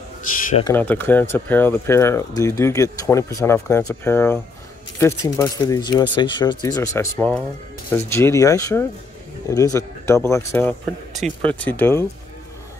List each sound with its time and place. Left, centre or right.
0.4 s speech: left
0.7 s speech: centre